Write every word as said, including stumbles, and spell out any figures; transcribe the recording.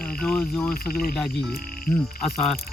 जवळजवळ सगळे डागी हम्म. असा.